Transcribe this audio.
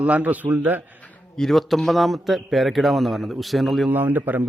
അള്ളാൻ റസൂലിന്റെ 29-ാമത്തെ പേരക്കിടാവെന്ന് പറഞ്ഞത്. ഹുസൈൻ റളിയല്ലാഹുവിന്റെ.